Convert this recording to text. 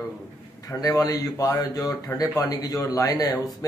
ठंडे वाली जो ठंडे पानी की जो लाइन है उसमें।